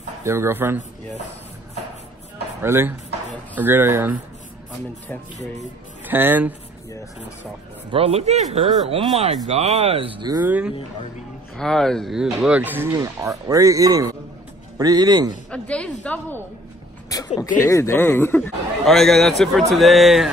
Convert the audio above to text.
You have a girlfriend? Yes. Really? Yes. What grade are you in? I'm in 10th grade. 10th? Yes, I'm a sophomore. Bro, look at her. Oh my gosh, dude. Eating Arby's. Gosh, dude, look, she's eating what are you eating? What are you eating? A day's double. Okay, dang. All right, guys, that's it for today.